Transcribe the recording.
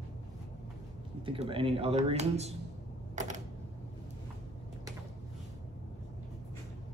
You think of any other reasons?